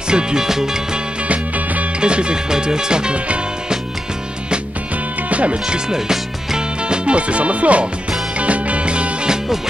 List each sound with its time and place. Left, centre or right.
0.1 s music: right
2.0 s music: right
2.5 s music: right
5.3 s speech: right
5.9 s music: centre
6.9 s speech: right
8.4 s music: right